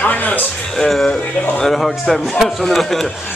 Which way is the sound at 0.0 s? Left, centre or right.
Left.